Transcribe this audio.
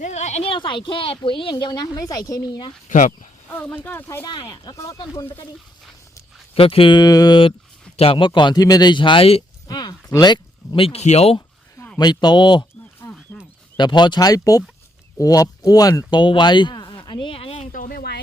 อันนี้เราใส่แค่ปุ๋ยนี่อย่างเดียวนะ ไม่ใส่เคมีนะ ครับ เออ มันก็ใช้ได้อะแล้วก็ลดต้นทุนไปก็ดี ก็คือจากเมื่อก่อนที่ไม่ได้ใช้ อ่า เล็กไม่เขียว ใช่ ไม่โต ไม่ใช่ แต่พอใช้ปุ๊บอวบอ้วนโตไว อันนี้ยังโตไม่ไว